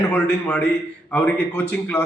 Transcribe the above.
Holding ಮಾಡಿ ಅವರಿಗೆ coaching class.